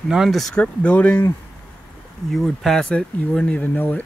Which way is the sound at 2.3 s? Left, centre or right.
Centre.